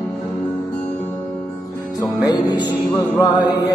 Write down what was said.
So maybe she was right.